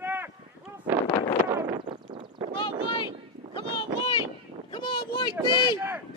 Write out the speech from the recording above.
Come on, White! Come on, White! Come on, White D!